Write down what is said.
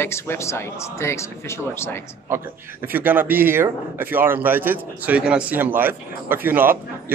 TEDx website, TEDx official website. Okay. If you're gonna be here, if you are invited, so you're gonna see him live. If you're not, you